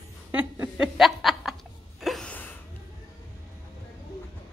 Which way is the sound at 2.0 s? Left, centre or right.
Centre.